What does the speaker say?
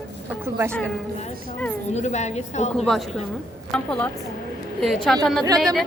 Okul başkanımız. Onuru belgesi Okul başkanı. Polat. Çantanın adı neydi?